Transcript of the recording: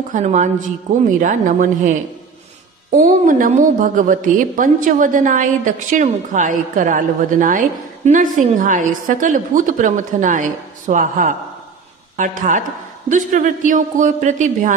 हनुमान जी को मेरा नमन है। ओम नमो भगवते पंचवदनाय दक्षिण मुखाय कराल वदनाय नरसिंहाय सकल भूत प्रमथनाय स्वाहा। अर्थात दुष्प्रवृत्तियों को प्रति।